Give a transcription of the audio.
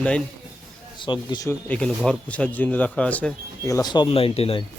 9 সব কিছু এখানে ঘর পোছার জন্য রাখা আছে, এগুলা সব 99।